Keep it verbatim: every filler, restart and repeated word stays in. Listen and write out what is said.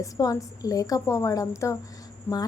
Response లేకపోవడంతో.